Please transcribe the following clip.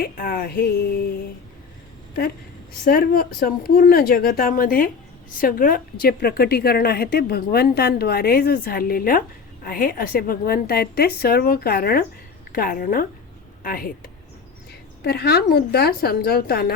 आहे. तर सर्व संपूर्ण जगतामध्ये सगळं जे प्रकटीकरण आहे ते भगवंतांद्वारेच झालेलं आहे. असे भगवंत आहेत, ते सर्व कारण कारण आहेत. तर हा मुद्दा समजवताना.